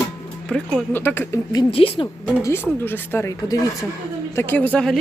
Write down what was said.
Прикольно. Ну, так він дійсно дуже старий. Подивіться. Таких взагалі.